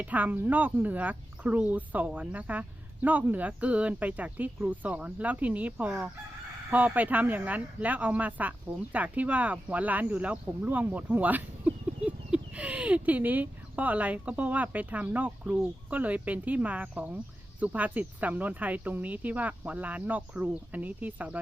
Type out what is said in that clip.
ทำนอกเหนือครูสอนนะคะ นอกเหนือเกินไปจากที่ครูสอน แล้วทีนี้พอไปทำอย่างนั้น แล้วเอามาสระผมจากที่ว่าหัวล้านอยู่แล้วผมร่วงหมดหัว ทีนี้เพราะอะไรก็เพราะว่าไปทำนอกครูก็เลยเป็นที่มาของสุภาษิตสำนวนไทยตรงนี้ที่ว่าหัวล้านนอกครู อันนี้ที่สาวดอย